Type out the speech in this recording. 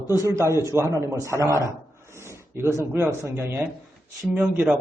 뜻을 다하여 주 하나님을 사랑하라. 이것은 구약 성경의 신명기라고.